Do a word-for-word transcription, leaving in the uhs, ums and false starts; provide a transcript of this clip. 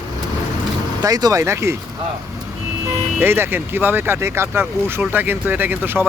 তাই তো ভাই নাকি? এই দেখেন কিভাবে কাটে, কাটার কৌশলটা কিন্তু এটা কিন্তু সবাই।